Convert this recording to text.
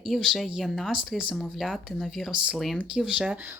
І вже є настрій замовляти нові рослинки, вже.